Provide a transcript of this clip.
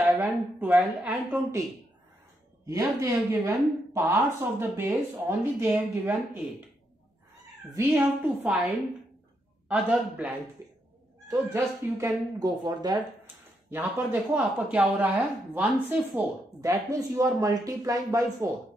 7, 12 and 20. Here they have given parts of the base, only they have given 8. We have to find other blank way. So just you can go for that. यहाँ पर देखो आपका क्या हो रहा है, 1 से 4, that means you are multiplying by 4.